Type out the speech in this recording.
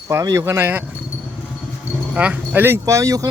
ปล่อยมันอยู่ข้างในฮะ อ่ะไอ้ลิงปล่อยมันอยู่ข้าง